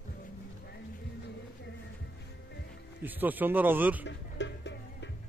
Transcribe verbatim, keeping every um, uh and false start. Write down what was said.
İstasyonlar hazır.